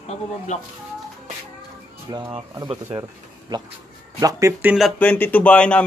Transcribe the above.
Ano ba block? Block, ano ba to, sir? Block 15 lot 22 bahay namin.